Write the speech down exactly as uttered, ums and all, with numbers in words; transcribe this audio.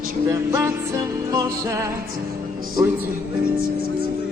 Тебе це може уйти.